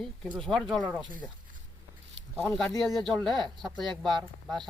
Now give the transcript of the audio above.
কিন্তু সবার জলের অসুবিধা। তখন গাড়ি দিয়ে জল দেয় সপ্তাহে একবার বা।